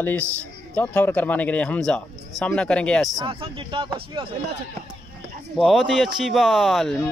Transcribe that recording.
चौथा ओवर करवाने के लिए हमजा सामना करेंगे एहसन। बहुत ही अच्छी बॉल।